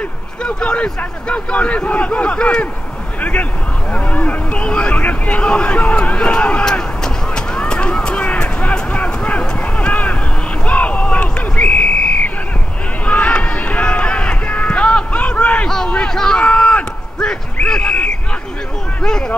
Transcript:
Still got him! Still got him! Got him! And again! Forward! Forward! Forward! Oh, Rick! Rick! Rick! Rick!